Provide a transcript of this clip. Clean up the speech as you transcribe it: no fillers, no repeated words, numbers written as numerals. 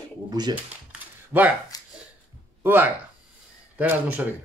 Łobuzie. Uwaga! Uwaga! Teraz muszę wygrać.